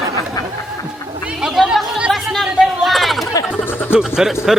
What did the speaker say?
O, go back to bus number 1. Sir, sir.